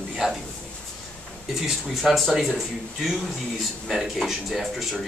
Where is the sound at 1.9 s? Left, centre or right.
Centre.